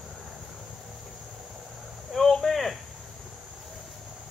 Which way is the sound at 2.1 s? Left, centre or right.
Centre.